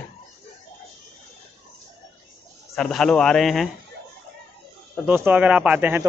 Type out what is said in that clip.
श्रद्धालु आ रहे हैं। तो दोस्तों अगर आप आते हैं तो।